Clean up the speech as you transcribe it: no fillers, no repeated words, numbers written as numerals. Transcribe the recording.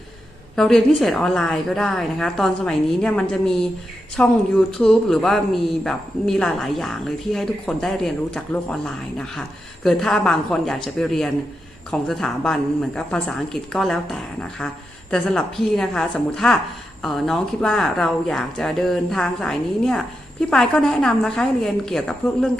เราเรียนพิเศษออนไลน์ก็ได้นะคะ ตอนสมัยนี้เนี่ยมันจะมีช่อง YouTube หรือว่ามีแบบมีหลาย ๆ อย่างเลยที่ให้ทุกคนได้เรียนรู้จากโลกออนไลน์นะคะ เกิดถ้าบางคนอยากจะไปเรียนของสถาบันเหมือนกับภาษาอังกฤษก็แล้วแต่นะคะ แต่สำหรับพี่นะคะ สมมุติถ้าน้องคิดว่าเราอยากจะเดินทางสายนี้เนี่ย พี่ปายก็แนะนำนะคะให้เรียนเกี่ยวกับพวกเรื่อง